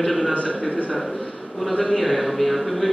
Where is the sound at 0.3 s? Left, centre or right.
Left.